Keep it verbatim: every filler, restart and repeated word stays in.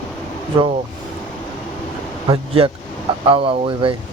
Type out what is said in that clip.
જો ભજીયા આવા હોય ભાઈ.